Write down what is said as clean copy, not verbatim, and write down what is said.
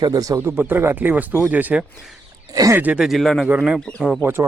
દર્શાવતું પત્રક. આટલી વસ્તુઓ જે છે જે તે જિલ્લા નગરને પહોંચવા.